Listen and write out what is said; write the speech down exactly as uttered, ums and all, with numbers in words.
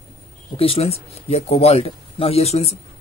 Okay students, here cobalt. Now here students,